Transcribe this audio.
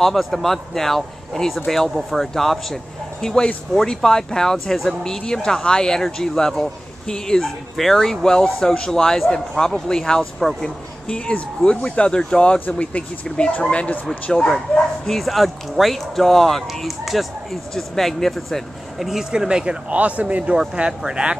Almost a month now, and he's available for adoption. He weighs 45 pounds, has a medium to high energy level. He is very well socialized and probably housebroken. He is good with other dogs, and we think he's going to be tremendous with children. He's a great dog. He's just magnificent, and he's going to make an awesome indoor pet for an